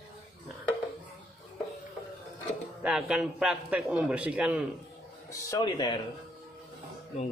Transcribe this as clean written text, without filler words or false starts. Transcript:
Nah, kita akan praktek membersihkan soliter.